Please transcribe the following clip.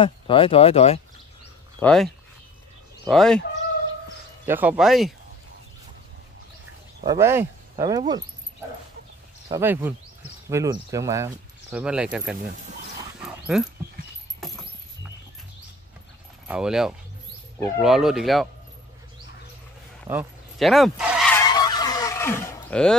ถอย ถอย ถอย ถอย ถอย อย่าเข้าไป ถอยไป ถอยไปพุ้น ถอยไปพุ้น วัยรุ่น เสียงหมา ถอยมาไล่กัดกันอยู่ ฮะ เอาแล้ว กกล้อรถอีกแล้ว เอา แจงน้ำ เอ